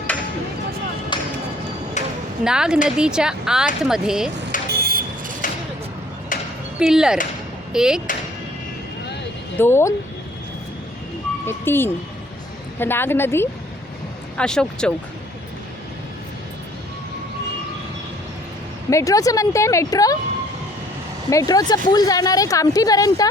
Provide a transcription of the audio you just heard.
नाग नदीच्या आतमध्ये पिल्लर 1, 2, हे 3. हे नाग नदी, अशोक चौक. मेट्रोचं म्हणते, मेट्रोचं पूल जाणार आहे कामठीपर्यंत.